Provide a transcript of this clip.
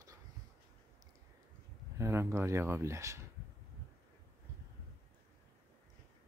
Hər an qar yağa bilər.